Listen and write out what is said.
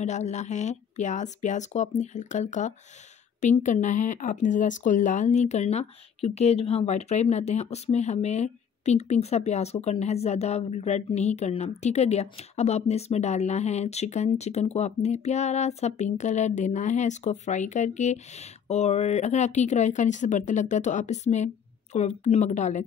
डालना है प्याज। प्याज को आपने हल्का हल्का पिंक करना है, आपने ज़्यादा इसको लाल नहीं करना, क्योंकि जब हम वाइट कढ़ाई बनाते हैं उसमें हमें पिंक पिंक सा प्याज को करना है, ज़्यादा रेड नहीं करना, ठीक है गया। अब आपने इसमें डालना है चिकन। चिकन को आपने प्यारा सा पिंक कलर देना है इसको फ्राई करके। और अगर आपकी कढ़ाई का नीचे से बर्तन लगता है तो आप इसमें नमक डालें।